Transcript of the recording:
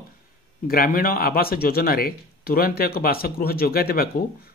ଗ୍ରାମୀଣ ଆବାସ ଯୋଜନାରେ ତୁରନ୍ତ ଏକ ବାସଗୃହ ଯୋଗାଇ ଦେବାକୁ।